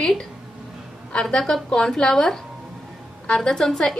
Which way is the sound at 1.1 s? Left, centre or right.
Left.